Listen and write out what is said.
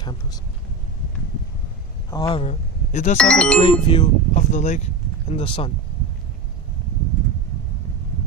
Campus. However, it does have a great view of the lake and the sun.